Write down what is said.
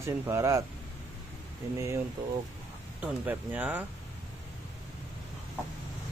Barat. Ini untuk downpipe-nya.